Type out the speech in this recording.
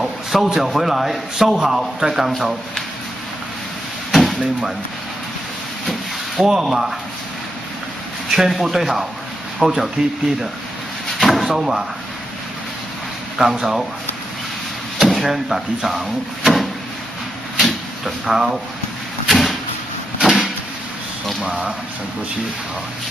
收脚回来，收好再刚手，内门过马，全部对好，后脚踢地的，收马，刚手，圈打底掌，整套，收马，深呼吸，好。